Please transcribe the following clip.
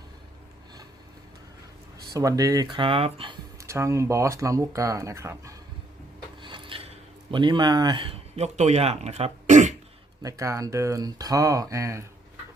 สวัสดีครับ ช่างบอสลำลูกกานะครับ วันนี้มายกตัวอย่างนะครับ ในการเดินท่อแอร์